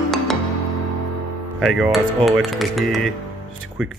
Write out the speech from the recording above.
Hey guys, All Electrical here. Just a quick